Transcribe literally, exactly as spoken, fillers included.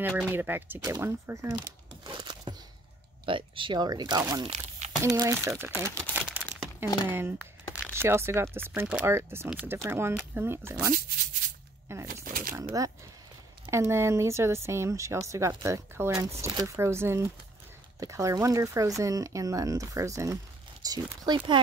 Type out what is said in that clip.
Never made it back to get one for her, but she already got one anyway, so it's okay. And then she also got the Sprinkle Art. This one's a different one than the other one, and I just love the sound of that. And then these are the same. She also got the Color and Sticker Frozen, the Color Wonder Frozen, and then the Frozen two Play Pack.